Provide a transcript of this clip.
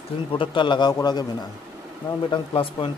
ᱥᱠᱨᱤᱱ ᱯᱨᱚᱴᱮᱠᱴᱟᱨ ᱞᱟᱜᱟᱣ ᱠᱚᱨᱟ ᱜᱮ ᱢᱮᱱᱟᱜᱼᱟ᱾ ᱱᱚᱣᱟ ᱢᱤᱫᱴᱟᱝ ᱯᱞᱟᱥ ᱯᱚᱭᱮᱱᱴ᱾